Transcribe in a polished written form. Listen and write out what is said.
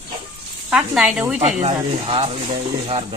পাকনা এটা উঠে গেছে। এই হাড়, এটা এই হাড়।